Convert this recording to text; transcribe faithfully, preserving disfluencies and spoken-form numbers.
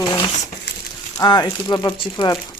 Więc. A, i tu dla babci chleb.